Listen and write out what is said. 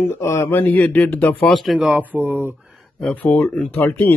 When he did the fasting of 13.